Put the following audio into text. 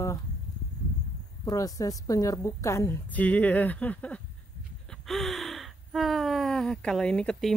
Proses penyerbukan. Cie. Kalau ini ketimun.